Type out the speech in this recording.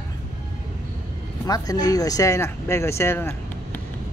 Made in IGC nè, BGC luôn nè.